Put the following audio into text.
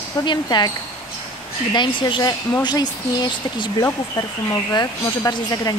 Powiem tak, wydaje mi się, że może istnieje jeszcze jakichś blogów perfumowych, może bardziej zagranicznych.